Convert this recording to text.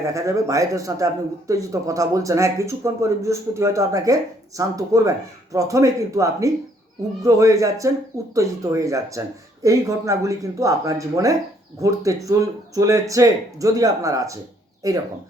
দেখা যাবে ভাইদের সাথে আপনি উত্তেজিত কথা বলছেন। হ্যাঁ, কিছুক্ষণ পরে বৃহস্পতি হয়তো আপনাকে শান্ত করবেন, প্রথমে কিন্তু আপনি উগ্র হয়ে যাচ্ছেন, উত্তেজিত হয়ে যাচ্ছেন। এই ঘটনাগুলি কিন্তু আপনার জীবনে ঘটতে চলেছে যদি আপনার আছে এইরকম।